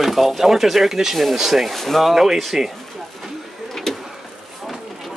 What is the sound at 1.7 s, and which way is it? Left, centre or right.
Speech, centre.